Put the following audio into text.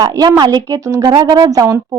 या मालिकेतून घराघरात जाऊन.